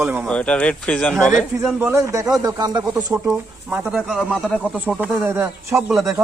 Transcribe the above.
বলে মামা। এটা রেড ফ্রিজিয়ান বলে। রেড ফ্রিজিয়ান বলে। দেখাও, কানটা কত ছোট, মাথাটা কত ছোট, সবগুলা দেখাও।